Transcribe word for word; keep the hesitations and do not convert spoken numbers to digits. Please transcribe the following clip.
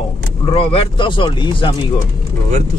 Roberto Solís, amigo. Roberto.